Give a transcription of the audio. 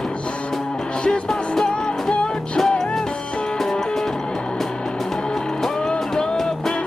She's my star fortress. Her love is